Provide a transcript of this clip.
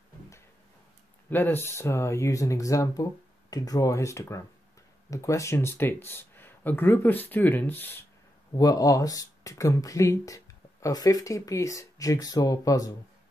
Let us use an example to draw a histogram. The question states, a group of students were asked to complete a 50-piece jigsaw puzzle.